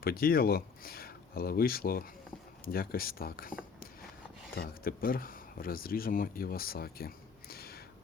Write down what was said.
Подіяло, але вийшло якось так. Так, тепер розріжемо Івасакі.